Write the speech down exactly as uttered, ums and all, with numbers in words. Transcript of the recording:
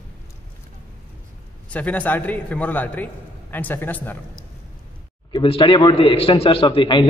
Saphenous artery, femoral artery and saphenous nerve. Okay, we'll study about the extensors of the hind.